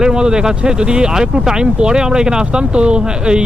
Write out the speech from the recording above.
মতো দেখাচ্ছে। যদি আরেকটু টাইম পরে আমরা এখানে আসতাম তো এই